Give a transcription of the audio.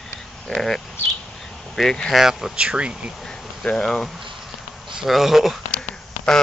That big half a tree down. So.